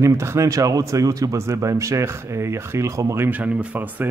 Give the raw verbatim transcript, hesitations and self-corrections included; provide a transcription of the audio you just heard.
אני מתכנן שערוץ היוטיוב הזה בהמשך יכיל חומרים שאני מפרסם.